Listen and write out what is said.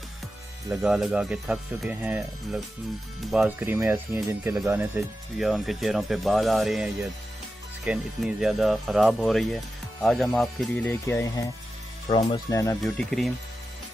लगा लगा के थक चुके हैं। बाज़ क्रीमें ऐसी हैं जिनके लगाने से या उनके चेहरों पे बाल आ रहे हैं या स्किन इतनी ज़्यादा ख़राब हो रही है। आज हम आपके लिए लेके आए हैं प्रॉमिस नैना ब्यूटी क्रीम।